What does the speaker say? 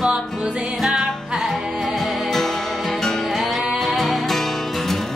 Luck was in our path.